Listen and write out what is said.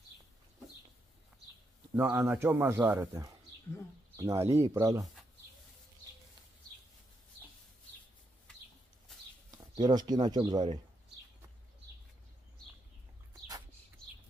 Ну, а на чому жарити? На олії, правда? Пирожки на чому жарять?